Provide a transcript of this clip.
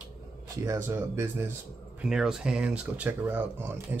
She has a business, Pinero's Hands. Go check her out on